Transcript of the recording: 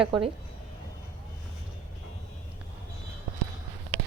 করি।